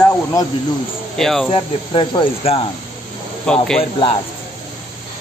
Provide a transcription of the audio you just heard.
Will not be loose except the pressure is down to avoid blast.